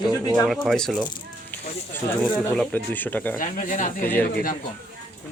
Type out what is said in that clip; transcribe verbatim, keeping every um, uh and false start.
তো ও আমার খাওয়াইছিল সূর্যমুখী ফুল আপনার দুইশো টাকা কেজি আর কি।